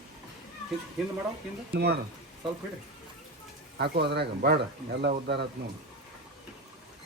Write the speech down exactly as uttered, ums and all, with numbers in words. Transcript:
ಹಿಂದೆ ಮಾಡೋ, ಹಿಂದೆ. ಮಾಡು. ಸ್ವಲ್ಪ ಬಿಡ್ರಿ. ಹಾಕು ಅದ್ರಾಗ, ಬೇಡ, ಎಲ್ಲ ಉದ್ಧಾರ ಆತ್ ನೋಡು.